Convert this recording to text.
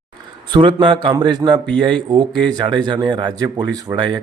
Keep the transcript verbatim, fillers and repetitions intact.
સુરતના કામરેજના પીઆઈ ઓ કે જાડેજાને રાજ્ય પોલીસ વડાએ.